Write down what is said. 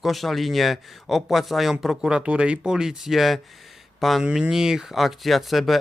Koszalinie, opłacają prokuraturę i policję. Pan Mnich, akcja CBA.